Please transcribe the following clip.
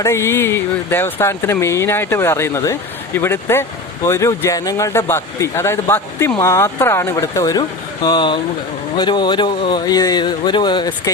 ഈ ദേവസ്ഥാനത്തിന് മെയിനായിട്ട് പറയുന്നത് ഇവിടുത്തെ ഒരു ജനങ്ങളുടെ ഭക്തി, അതായത് ഭക്തി മാത്രമാണ് ഇവിടുത്തെ ഒരു ഒരു ഒരു ഒരു.